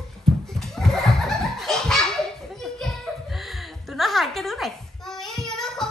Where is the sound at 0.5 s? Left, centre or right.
Centre.